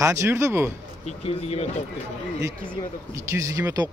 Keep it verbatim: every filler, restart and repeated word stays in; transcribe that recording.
Qancha yurdi bu? Ikki yuz yigirma to'qqiz. Ikki yuz yigirma to'qqiz.